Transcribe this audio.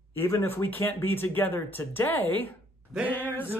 Even if we can't be together today, there's